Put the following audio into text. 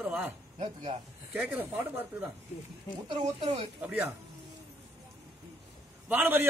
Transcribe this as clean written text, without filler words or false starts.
வா கேக்குற பாட்டு பார்த்துதான். உத்தரவு உத்தரவு. அப்படியா? வானமரிய.